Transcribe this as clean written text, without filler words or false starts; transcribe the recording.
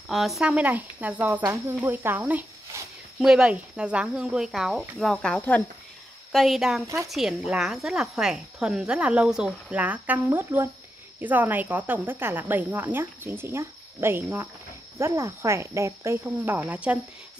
Sang bên này là giò dáng hương đuôi cáo này. 17 là dáng hương đuôi cáo, giò cáo thuần. Cây đang phát triển, lá rất là khỏe, thuần rất là lâu rồi, lá căng mướt luôn. Cái giò này có tổng tất cả là 7 ngọn nhá, quý anh chị nhá. 7 ngọn, rất là khỏe, đẹp, cây không bỏ lá chân.